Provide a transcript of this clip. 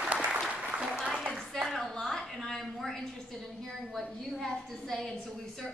So I have said a lot, and I am more interested in hearing what you have to say, and so we certainly